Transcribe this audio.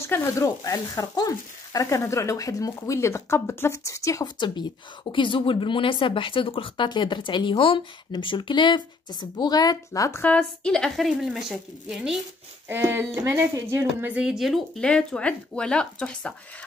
كنهضروا على الخرقوم راه كنهضروا على واحد المكون اللي دقه بطلة في التفتيح وفي التبييض، وكيزول بالمناسبة حتى دوك الخطات اللي هضرت عليهم، نمشوا الكلاف، تسبغات، la trace، إلى اخره من المشاكل. يعني المنافع ديالو والمزايا ديالو لا تعد ولا تحصى.